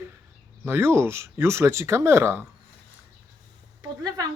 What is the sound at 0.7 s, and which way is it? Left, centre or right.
Speech, right.